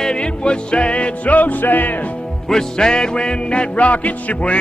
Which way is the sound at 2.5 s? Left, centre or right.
Centre.